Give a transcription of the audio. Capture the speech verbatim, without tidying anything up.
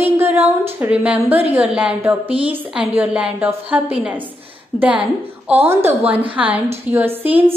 Around, remember your land of peace and your land of happiness. Then, on the one hand, your sins.